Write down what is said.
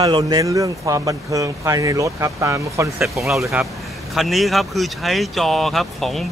เราเน้นเรื่องความบันเทิงภายในรถครับตามคอนเซ็ปต์ของเราเลยครับ คันนี้ครับคือใช้จอครับของ